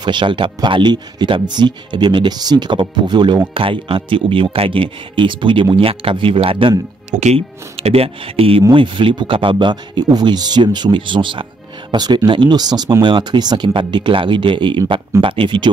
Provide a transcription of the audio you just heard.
Frè Charles t ap pale, li t ap di, ebyen, men de siy ki kapab pwouve w lè yon kay ante oubyen yon kay gen espri demonyak k ap viv ladan l. Ok? Ebyen, e mwen vle pou kapab ouvri zye m sou mezon sa. Paske nan inosans mwen, mwen rantre san ke m pa t deklare, m pa t envite.